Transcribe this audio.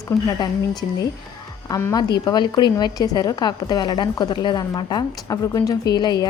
చేసుకుంటున్నట్టు అనిపించింది. అమ్మ దీపావళికి కూడా ఇన్వైట్ చేశారు, కాకపోతే వెళ్ళడానికి కుదరలేదు అనమాట. అప్పుడు కొంచెం ఫీల్ అయ్యా.